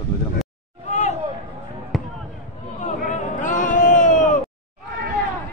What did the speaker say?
Bravo!